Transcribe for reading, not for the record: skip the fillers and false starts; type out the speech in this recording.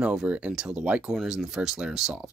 Over until the white corners in the first layer are solved.